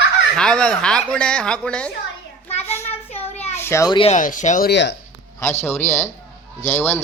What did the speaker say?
हा बघ, हा कोण आहे? हा कोण आहे? माझं नाव शौर्य आहे. शौर्य, शौर्य, हा शौर्य आहे. जयवंत.